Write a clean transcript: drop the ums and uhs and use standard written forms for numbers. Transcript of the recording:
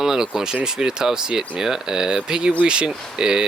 İnsanlarla konuşuyorum. Hiçbiri tavsiye etmiyor. Peki bu işin